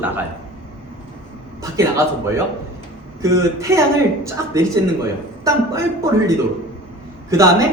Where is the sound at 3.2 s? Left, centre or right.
Centre.